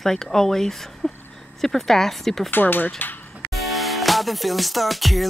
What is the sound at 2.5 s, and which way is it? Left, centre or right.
Speech, left.